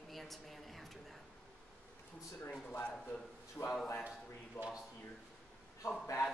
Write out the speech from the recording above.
Man-to-man after that. Considering the two out of the last three lost here, how bad